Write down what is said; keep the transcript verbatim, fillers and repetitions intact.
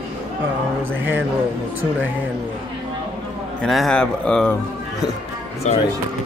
Uh, it was a hand roll, a tuna hand roll. And I have, uh, sorry.